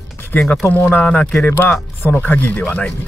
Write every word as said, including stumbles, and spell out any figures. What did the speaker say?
危険が伴わなければその限りではないみたい。